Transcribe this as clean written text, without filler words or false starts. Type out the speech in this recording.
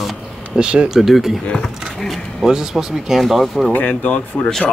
This shit? The Dookie. Yeah. What is this supposed to be? Canned dog food or what? Canned dog food or